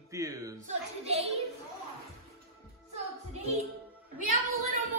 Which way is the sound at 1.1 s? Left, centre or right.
Right.